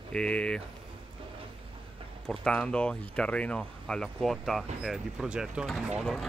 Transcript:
E portando il terreno alla quota di progetto in modo